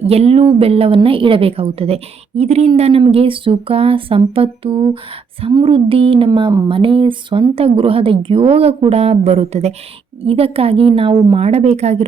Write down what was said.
ಎಳ್ಳು ಬೆಲ್ಲವನ್ನು ಇಡಬೇಕಾಗುತ್ತದೆ. ಇದರಿಂದ ನಮಗೆ ಸುಖ, ಸಂಪತ್ತು, ಸಮೃದ್ಧಿ, ನಮ್ಮ ಮನೆ, ಸ್ವಂತ ಗೃಹದ ಯೋಗ ಕೂಡ ಬರುತ್ತದೆ. ಇದಕ್ಕಾಗಿ ನಾವು ಮಾಡಬೇಕಾಗಿರೋ.